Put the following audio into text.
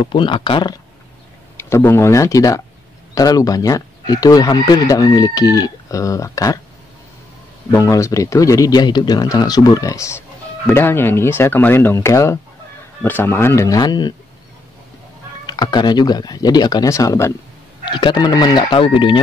Walaupun akar atau bonggolnya tidak terlalu banyak, itu hampir tidak memiliki akar bonggol seperti itu, jadi dia hidup dengan sangat subur guys. Beda halnya ini, saya kemarin dongkel bersamaan dengan akarnya juga guys, jadi akarnya sangat lebat. Jika teman-teman nggak tahu videonya,